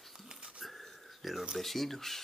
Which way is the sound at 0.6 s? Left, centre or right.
Centre.